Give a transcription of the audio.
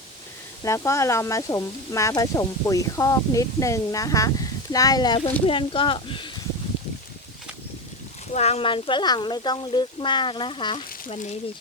แล้วก็เรามาผสมปุ๋ยคอกนิดนึงนะคะ ได้แล้วเพื่อนๆก็ วางมันฝรั่งไม่ต้องลึกมากนะคะ วันนี้ดิ